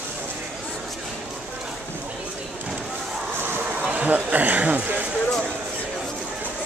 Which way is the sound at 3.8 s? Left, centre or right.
Right.